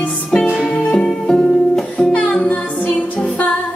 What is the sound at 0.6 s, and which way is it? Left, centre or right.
Music, centre.